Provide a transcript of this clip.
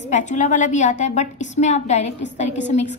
Spatula वाला भी आता है, बट इसमें आप डायरेक्ट इस तरीके से मिक्स।